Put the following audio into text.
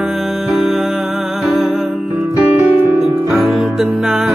Ug ang tanan.